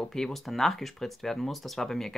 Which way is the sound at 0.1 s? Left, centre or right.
Centre.